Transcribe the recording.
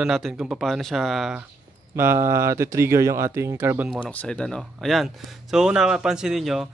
Natin kung paano siya ma-trigger yung ating carbon monoxide, ano. Ayan. So, napapansin niyo,